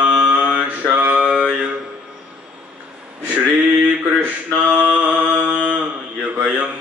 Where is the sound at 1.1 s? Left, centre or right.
Right.